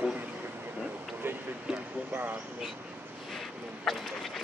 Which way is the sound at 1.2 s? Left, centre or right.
Right.